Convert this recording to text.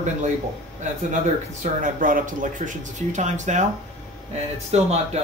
Label. That's another concern I've brought up to electricians a few times now, and it's still not done.